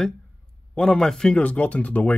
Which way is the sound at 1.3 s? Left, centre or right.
Left.